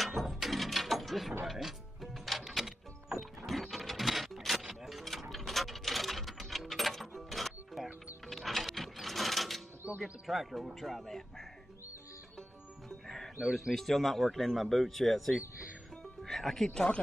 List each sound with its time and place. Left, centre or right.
0.0 s mechanisms: centre
1.4 s music: centre
8.3 s sewing machine: centre
10.2 s speech: centre
13.0 s music: centre
13.4 s speech: centre
13.7 s speech: centre